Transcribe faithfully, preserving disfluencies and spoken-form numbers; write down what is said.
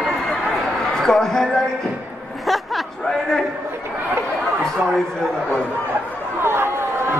I've got a headache. It's raining. I'm sorry you feel that way.